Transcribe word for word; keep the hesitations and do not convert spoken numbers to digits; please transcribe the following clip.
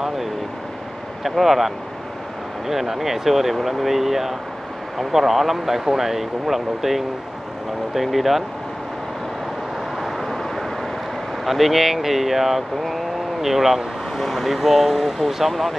Thì chắc rất là rành. À, những hình ảnh ngày xưa thì Bùi Lan ti vi không có rõ lắm, tại khu này cũng lần đầu tiên lần đầu tiên đi đến. À, đi ngang thì cũng nhiều lần, nhưng mà đi vô khu xóm đó thì.